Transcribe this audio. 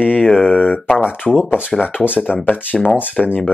Et par la tour, parce que la tour c'est un bâtiment, c'est un immeuble.